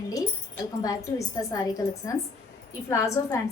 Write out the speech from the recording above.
అండి, welcome back to Vista Saree Collections. ఈ palazzo pants.